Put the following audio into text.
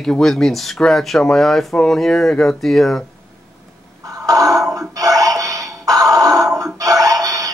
It with me and scratch on my iPhone here. I got the